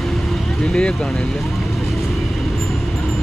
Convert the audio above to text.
ലിലിയെ കാണില്ലേ?